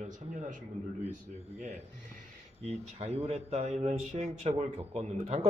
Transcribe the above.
3년 하신 분들도 있어요. 그게 이 자율에 따른 시행착오를 겪었는데 단가.